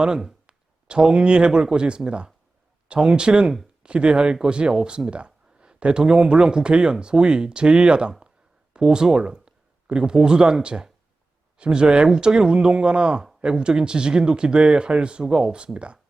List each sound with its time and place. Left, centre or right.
0.0 s speech: centre